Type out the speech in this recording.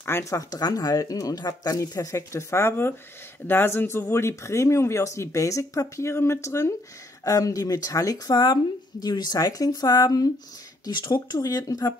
Einfach dran halten und habt dann die perfekte Farbe. Da sind sowohl die Premium- wie auch die Basic-Papiere mit drin, die Metallic-Farben, die Recycling-Farben, die strukturierten